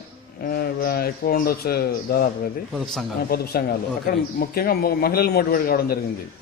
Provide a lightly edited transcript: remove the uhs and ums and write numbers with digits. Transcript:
ఎక్కువ ఉండొచ్చు దాదాపుగా. అది పొదుపు సంఘాలు. పొదుపు సంఘాలు. అక్కడ ముఖ్యంగా మహిళలు మోటివేట్ కావడం జరిగింది.